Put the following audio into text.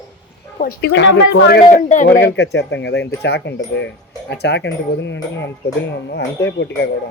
పొట్టిగున్న అమ్మాయిలు బాగానే ఉంటారు. కూరగాయలు కట్ చేస్తాం కదా, ఇంత చాకు ఉంటుంది. ఆ చాకు ఎంత పొదునుగా ఉంటుంది, అంత పొదునుగా ఉన్నావు, అంతే పొట్టిగా కూడా.